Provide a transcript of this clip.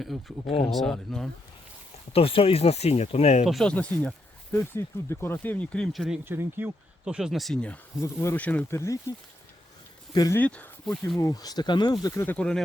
Обкремсали. Ну. То все із насіння, то не. То все з насіння. То всі тут декоративні, крім черенків, то все з насіння. Вирощено в перліті. Перліт, потім у стакани, закрита коренева.